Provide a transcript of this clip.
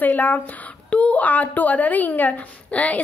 செய்யலாம்? 2R2, அதாவது இங்கே.